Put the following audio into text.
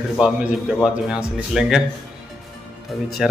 फिर बाद में जिम के बाद जब यहाँ से निकलेंगे। तो अभी चेहरा।